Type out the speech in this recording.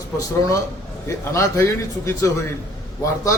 पसरवणं हे अनाठायी आणि चुकीचं होईल. वार्ताहर.